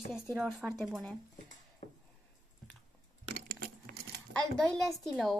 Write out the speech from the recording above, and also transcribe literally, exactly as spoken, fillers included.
Niște stilouri foarte bune. Al doilea stilou.